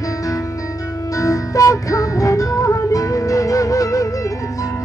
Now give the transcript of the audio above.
There'll come one morning.